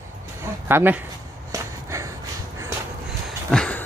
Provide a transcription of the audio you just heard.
ถามไหม